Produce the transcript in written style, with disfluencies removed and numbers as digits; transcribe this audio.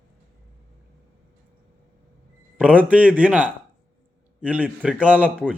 ಪ್ರತಿದಿನ ಇಲ್ಲಿ ತ್ರಿಕಾಲ ಪೂಜೆ.